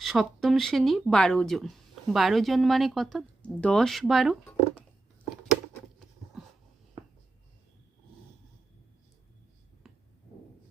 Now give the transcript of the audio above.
সপ্তম শ্রেণী 12 জন, 12 জন মানে কত? 10 12।